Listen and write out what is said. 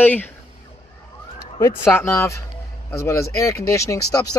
With sat-nav, as well as air conditioning, stop.